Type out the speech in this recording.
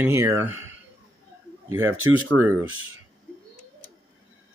In here, you have two screws.